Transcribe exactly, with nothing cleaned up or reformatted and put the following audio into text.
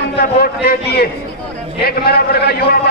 Vote दे दिए। एक मेरा वर्गा युवा।